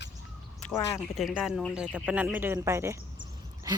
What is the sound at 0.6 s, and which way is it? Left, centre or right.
Speech, centre.